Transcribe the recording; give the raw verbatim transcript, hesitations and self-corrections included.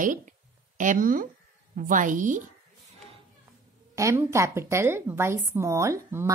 M Y M capital Y small.